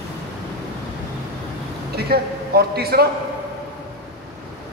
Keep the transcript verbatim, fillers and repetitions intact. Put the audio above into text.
ठीक है। और तीसरा।